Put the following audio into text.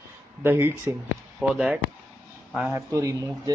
the heatsink. For that I have to remove this.